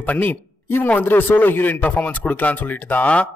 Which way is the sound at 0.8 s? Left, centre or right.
Left.